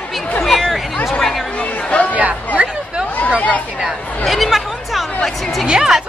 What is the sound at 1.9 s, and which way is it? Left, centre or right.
Chatter, left.